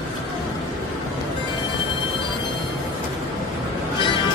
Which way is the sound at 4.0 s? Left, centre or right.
Centre.